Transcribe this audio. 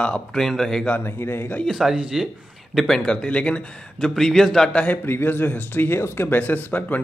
Up trend रहेगा नहीं रहेगा, ये सारी चीज़ें डिपेंड करती है। लेकिन जो प्रीवियस डाटा है, प्रीवियस जो हिस्ट्री है, उसके बेसिस पर।